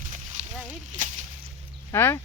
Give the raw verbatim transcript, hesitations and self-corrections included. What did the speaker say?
हाँ।